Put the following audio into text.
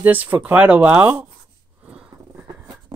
This for quite a while.